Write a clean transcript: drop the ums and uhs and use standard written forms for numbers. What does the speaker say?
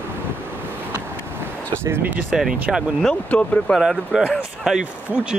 Se vocês me disserem, Thiago, não tô preparado para sair fudido.